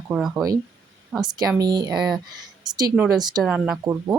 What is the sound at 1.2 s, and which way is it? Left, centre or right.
A woman's voice, centre.